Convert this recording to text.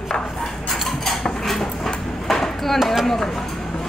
그거 내가 먹을래.